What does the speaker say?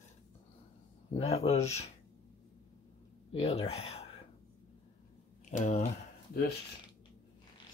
And that was the other half. This